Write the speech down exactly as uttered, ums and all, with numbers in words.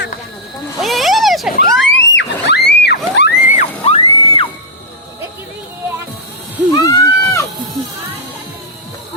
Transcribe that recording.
ওই, এই, এই, এই, এই,